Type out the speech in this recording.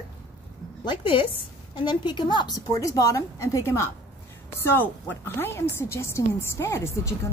like this, and then pick him up, support his bottom and pick him up. So what I am suggesting instead is that you're going